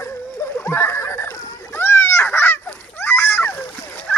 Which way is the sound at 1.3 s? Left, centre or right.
Left.